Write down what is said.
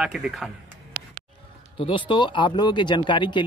के दिखा लें। तो दोस्तों आप लोगों की जानकारी के